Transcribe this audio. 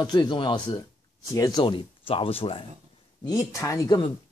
最重要是节奏你抓不出来，你一弹你根本。